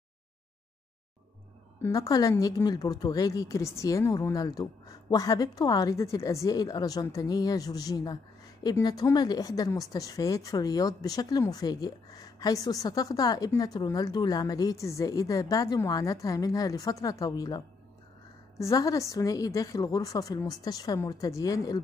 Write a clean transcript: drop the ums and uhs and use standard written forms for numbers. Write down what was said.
نقل النجم البرتغالي كريستيانو رونالدو وحبيبته عارضة الأزياء الأرجنتينية جورجينا ابنتهما لإحدى المستشفيات في الرياض بشكل مفاجئ، حيث ستخضع ابنة رونالدو لعملية الزائدة بعد معاناتها منها لفترة طويلة. ظهر الثنائي داخل غرفة في المستشفى مرتديان.